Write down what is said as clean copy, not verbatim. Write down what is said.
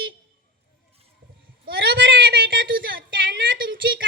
बरोबर आहे बेटा तुझं. त्यांना तुमची.